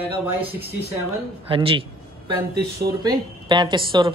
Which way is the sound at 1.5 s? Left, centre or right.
Centre.